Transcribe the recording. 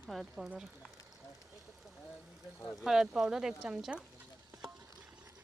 हळद पावडर, हळद पावडर 1 चमचा.